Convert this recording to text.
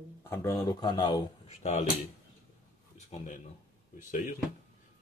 A dona do canal está ali escondendo os seios, né?